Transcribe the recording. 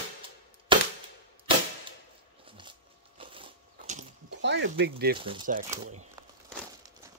Quite a big difference, actually.